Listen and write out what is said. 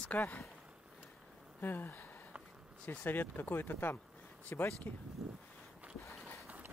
Сельсовет какой-то там, Сибайский.